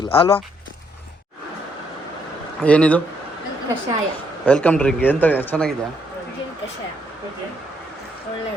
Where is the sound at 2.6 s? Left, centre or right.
Centre.